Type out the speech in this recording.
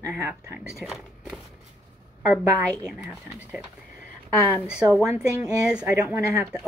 1.5 times 2. Or by 8.5 times 2. So one thing is I don't want to have to